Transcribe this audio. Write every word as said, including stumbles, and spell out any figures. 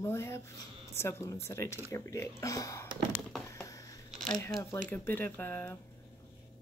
Well, I have supplements that I take every day. I have like a bit of a